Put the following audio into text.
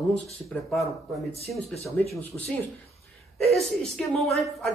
Alunos que se preparam para a medicina, especialmente nos cursinhos, esse esquemão.